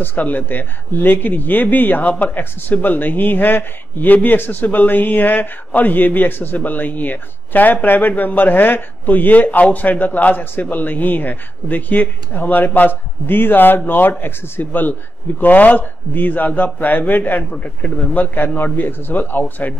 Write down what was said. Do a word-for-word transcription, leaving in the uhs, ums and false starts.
कर लेते हैं, लेकिन ये भी यहां पर एक्सेसिबल नहीं है, ये भी एक्सेसिबल नहीं है और ये भी एक्सेसिबल नहीं है। चाहे प्राइवेट मेंबर है तो ये outside the class accessible नहीं है। तो देखिए हमारे पास these are not accessible because these are the private and protected member can not be accessible outside.